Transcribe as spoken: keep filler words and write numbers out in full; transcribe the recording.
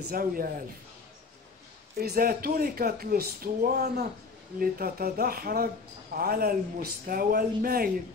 زاوية ألفا. إذا تركت الأسطوانة لتتدحرج على المستوى المايل.